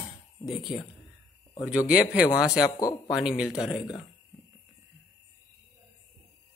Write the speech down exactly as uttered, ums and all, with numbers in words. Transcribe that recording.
देखिए, और जो गैप है वहाँ से आपको पानी मिलता रहेगा।